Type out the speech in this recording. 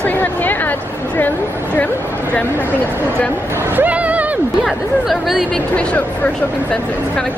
Toy hunt here at Dream, I think it's called Dream. Dream! Yeah, this is a really big toy shop for a shopping centre. It's kind of